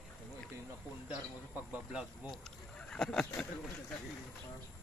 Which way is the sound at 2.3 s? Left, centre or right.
Centre.